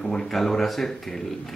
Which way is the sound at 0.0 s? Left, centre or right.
Centre.